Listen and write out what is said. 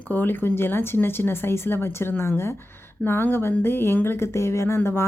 கோழி குஞ்செல்லாம் சின்ன சின்ன சைஸில் வச்சுருந்தாங்க. நாங்கள் வந்து எங்களுக்கு தேவையான அந்த.